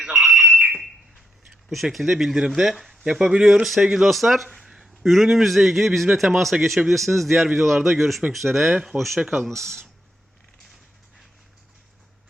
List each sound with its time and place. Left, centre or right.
0.0 s a sound: centre
1.7 s a man's voice: centre
3.0 s a man's voice: centre
9.5 s speech: right